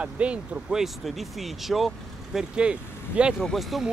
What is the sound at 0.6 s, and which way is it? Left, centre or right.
Speech, centre.